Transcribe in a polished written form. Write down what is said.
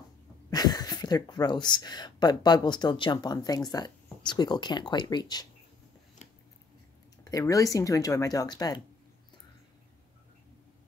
They're gross, but Bug will still jump on things that Squeakle can't quite reach. They really seem to enjoy my dog's bed.